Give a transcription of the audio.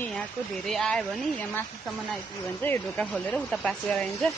यहाँको धेरै आयो भने यहाँ माथिसम्म आइपुग्यो भने चाहिँ यो ढोका खोलेर उता पास गराइन्छ।